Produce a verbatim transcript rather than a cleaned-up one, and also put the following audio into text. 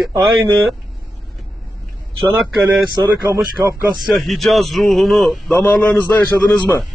Aynı Çanakkale, Sarıkamış, Kafkasya, Hicaz ruhunu damarlarınızda yaşadınız mı?